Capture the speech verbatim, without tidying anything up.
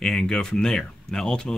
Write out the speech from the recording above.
and go from there. Now, ultimately,